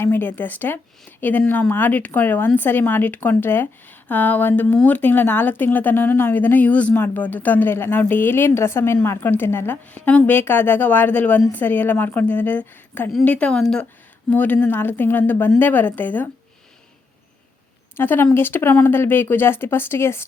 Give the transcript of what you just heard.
Time ಹಿಡಿಯುತ್ತೆ ಅಷ್ಟೇ. ಇದನ್ನು ನಾವು ಮಾಡಿಟ್ಕೊಂಡ್ರೆ, ಒಂದು ಸರಿ ಮಾಡಿಟ್ಕೊಂಡ್ರೆ ಒಂದು 3 ತಿಂಗಳು 4 ತಿಂಗಳ ತನಕ ನಾವು ಇದನ್ನು ಯೂಸ್ ಮಾಡ್ಬೋದು, ತೊಂದರೆ ಇಲ್ಲ. ನಾವು ಡೈಲಿ ಏನು ರಸಮ್ ಏನು ಮಾಡ್ಕೊಂಡು ತಿನ್ನಲ್ಲ, ನಮಗೆ ಬೇಕಾದಾಗ ವಾರದಲ್ಲಿ ಒಂದು ಸರಿ ಎಲ್ಲ ಮಾಡ್ಕೊಂಡು ತಿಂದರೆ ಖಂಡಿತ ಒಂದು 3ರಿಂದ 4 ತಿಂಗಳೊಂದು ಬಂದೇ ಬರುತ್ತೆ ಇದು. ಅಥವಾ ನಮ್ಗೆ ಎಷ್ಟು ಪ್ರಮಾಣದಲ್ಲಿ ಬೇಕು ಜಾಸ್ತಿ ಫಸ್ಟಿಗೆ.